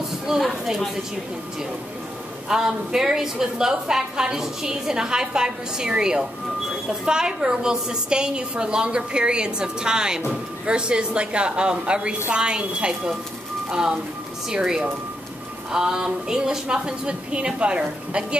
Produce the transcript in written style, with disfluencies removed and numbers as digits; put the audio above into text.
Slew of things that you can do. Berries with low-fat cottage cheese and a high-fiber cereal. The fiber will sustain you for longer periods of time versus like a refined type of cereal. English muffins with peanut butter. Again,